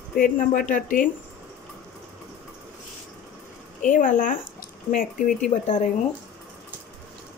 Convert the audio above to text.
Page number 13, ये वाला मैं एक्टिविटी बता रही हूँ।